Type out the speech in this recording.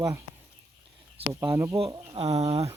So paano po?